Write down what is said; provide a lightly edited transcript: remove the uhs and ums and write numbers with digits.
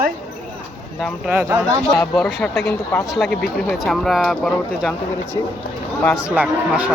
দামটা বড় সারটা কিন্তু 5 লাখে বিক্রি হয়েছে, আমরা পরবর্তী জানতে পেরেছি 5 লাখ। মাশাআল্লাহ।